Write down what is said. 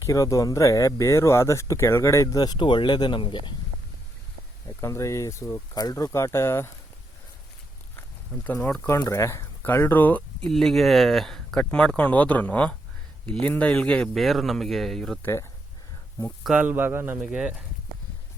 ಹಾಕಿರೋದು ಅಂದರೆ ಬೇರು ಆದಷ್ಟು ಕೆಳಗಡೆ ಇದ್ದಷ್ಟು ಒಳ್ಳೆಯದೇ ನಮಗೆ. ಯಾಕಂದರೆ ಈ ಕಳ್ಳರು ಕಾಟ ಅಂತ ನೋಡಿಕೊಂಡ್ರೆ, ಕಳ್ಳರು ಇಲ್ಲಿಗೆ ಕಟ್ ಮಾಡ್ಕೊಂಡು ಹೋದ್ರೂ ಇಲ್ಲಿಂದ ಇಲ್ಲಿಗೆ ಬೇರು ನಮಗೆ ಇರುತ್ತೆ. ಮುಕ್ಕಾಲು ಭಾಗ ನಮಗೆ.